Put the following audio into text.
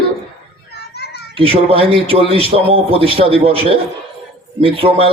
কিশোর বাহিনীর 40তম প্রতিষ্ঠা দিবসে মিত্রমেলা।